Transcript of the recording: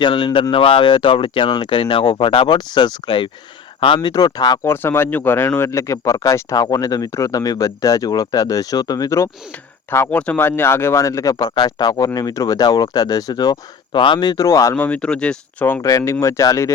ચેનલની અંદર નવા આવ્યા હોય તો આપણે ચેનલને કરી નાખો ફટાફટ સબસ્ક્રાઈબ. હા મિત્રો, ઠાકોર સમાજનું ઘરેણું એટલે કે પ્રકાશ ઠાકોરને તો મિત્રો તમે બધા જ ઓળખતા હશો. તો મિત્રો, ઠાકોર સમાજને આગેવાન એટલે કે પ્રકાશ ઠાકોરને મિત્રો બધા ઓળખતા હશો. તો હા મિત્રો, હાલમાં મિત્રો જે સોંગ ટ્રેન્ડિંગમાં ચાલી રહ્યું.